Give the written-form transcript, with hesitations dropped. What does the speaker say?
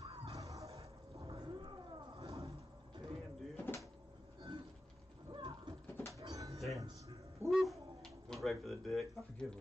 Damn, dude. Damn. Woo! Went right for the dick. I forget.